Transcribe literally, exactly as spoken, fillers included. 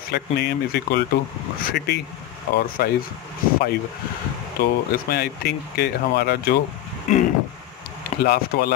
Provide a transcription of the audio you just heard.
Select name is equal to city और size five. तो इसमें I think कि हमारा जो लास्ट वाला।